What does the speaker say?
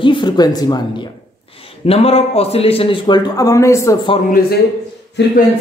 की फ्रीक्वेंसी मान लिया। Number of oscillation equal to, अब हमने इस फॉर्मूले से फ्रीक्वेंसी।